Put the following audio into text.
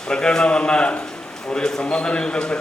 ಪ್ರಕರಣವನ್ನು ಅವರಿಗೆ ಸಂಬಂಧ.